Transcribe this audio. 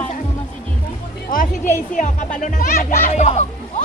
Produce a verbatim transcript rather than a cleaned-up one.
Oh, si J C, oh, kabalo na sa maglangoy, oh.